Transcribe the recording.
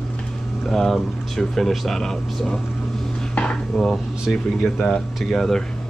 To finish that up. So we'll see if we can get that together.